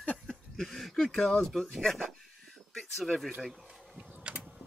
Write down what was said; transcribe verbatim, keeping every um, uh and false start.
Good cars, but yeah, bits of everything.